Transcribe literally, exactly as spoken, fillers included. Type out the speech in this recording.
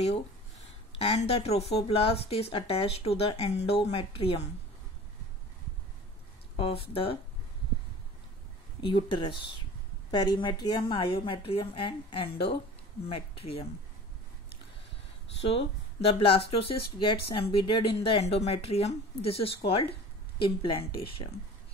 And the trophoblast is attached to the endometrium of the uterus. Perimetrium, myometrium and endometrium. So the blastocyst gets embedded in the endometrium. This is called implantation.